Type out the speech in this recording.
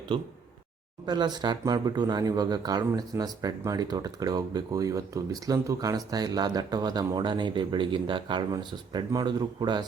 ಎಲ್ಲ ಸ್ಟಾರ್ಟ್ ಮಾಡಿಬಿಟ್ಟು ನಾನಿವಾಗ ಕಾಳು ಮೆಣಸನ್ನ ಸ್ಪ್ರೆಡ್ ಮಾಡಿ ತೋಟದ ಕಡೆ ಹೋಗಬೇಕು. ಇವತ್ತು ಬಿಸಿಲಂತೂ ಕಾಣಿಸ್ತಾ ಇಲ್ಲ, ದಟ್ಟವಾದ ಮೋಡನೇ ಇದೆ ಬೆಳಗಿಂದ. ಕಾಳು ಮೆಣಸು ಸ್ಪ್ರೆಡ್ ಮಾಡಿದ್ರು ಕೂಡ.